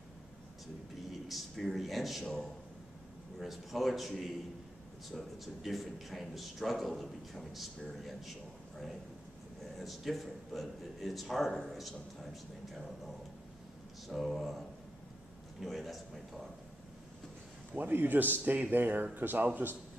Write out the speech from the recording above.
To be experiential, whereas poetry, it's a different kind of struggle to become experiential, right? And it's different, but it's harder, I sometimes think, I don't know. So anyway, that's my talk. Why don't you just stay there, because I'll just